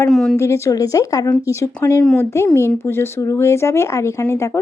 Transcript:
আর মন্দিরে চলে যাই, কারণ কিছুক্ষণের মধ্যে মেন পুজো শুরু হয়ে যাবে। আর এখানে দেখো।